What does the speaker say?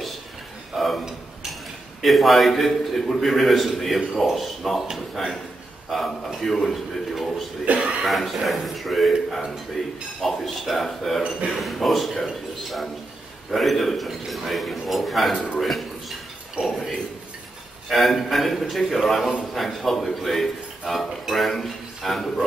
If I did, it would be remiss of me, of course, not to thank a few individuals, the Grand Secretary and the office staff there have been most courteous and very diligent in making all kinds of arrangements for me. And in particular, I want to thank publicly a friend and a brother.